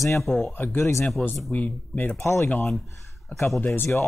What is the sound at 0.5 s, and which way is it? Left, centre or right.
Speech, left.